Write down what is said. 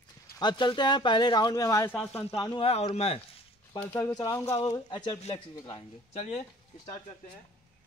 अब चलते हैं पहले राउंड में। हमारे साथ संतानु है और मैं पल्सर को चलाऊंगा, वो HF deluxe को चलाएंगे। चलिए स्टार्ट करते हैं।